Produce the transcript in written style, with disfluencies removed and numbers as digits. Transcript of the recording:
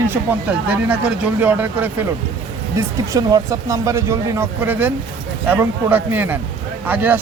350। দেরি না করে জলদি অর্ডার করে ফেলুন। ডিসক্রিপশন হোয়াটসঅ্যাপ নাম্বারে জলদি নক করে দেন এবং প্রোডাক্ট নিয়ে নেন। আগে।